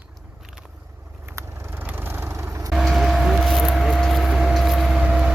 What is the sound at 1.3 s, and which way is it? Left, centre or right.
Vehicle, right.